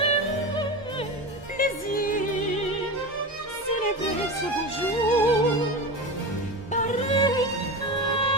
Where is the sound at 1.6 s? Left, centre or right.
Centre.